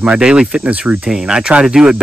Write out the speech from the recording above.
My daily fitness routine. I try to do it.